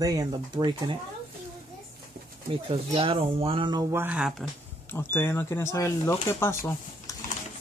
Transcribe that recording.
They end up breaking it. Because y'all don't want to know what happened. Ustedes no quieren saber lo que pasó.